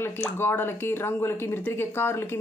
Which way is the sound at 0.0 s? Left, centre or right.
Left.